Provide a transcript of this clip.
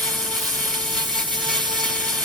(no speech)